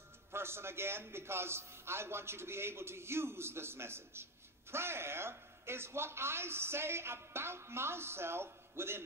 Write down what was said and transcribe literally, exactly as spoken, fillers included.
person again because I want you to be able to use this message. Prayer is what I say about myself within.